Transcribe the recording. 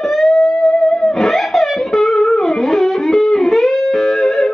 (no speech)